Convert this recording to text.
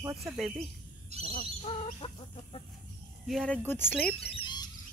What's up, baby? You had a good sleep?